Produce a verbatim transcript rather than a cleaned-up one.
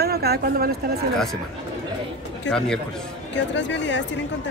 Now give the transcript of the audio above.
¿O cada cuándo van a estar haciendo? Cada semana, cada miércoles. ¿Qué otras vialidades tienen contempladas?